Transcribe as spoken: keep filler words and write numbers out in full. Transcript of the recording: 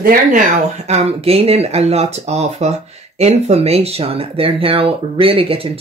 They're now um, gaining a lot of uh, information. They're now really getting